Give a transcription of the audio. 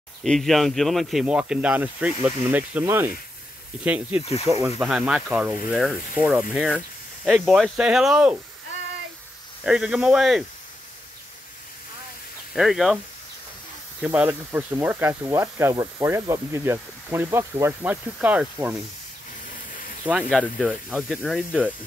These young gentlemen came walking down the street looking to make some money. You can't see the two short ones behind my car over there. There's four of them here. Hey, boys, say hello. Hi. There you go. Give them a wave. Hi. There you go. Came by looking for some work. I said, well, I got work for you. I'll go up and give you 20 bucks to wash my two cars for me. So I ain't got to do it. I was getting ready to do it.